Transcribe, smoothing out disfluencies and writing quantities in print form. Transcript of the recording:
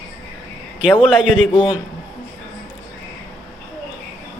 કેવું લાગ્યું દીકુ?